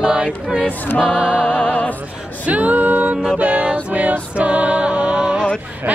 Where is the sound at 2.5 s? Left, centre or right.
Right.